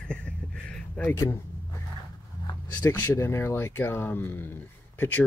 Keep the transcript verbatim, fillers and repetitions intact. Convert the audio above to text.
Now you can stick shit in there like um, pictures.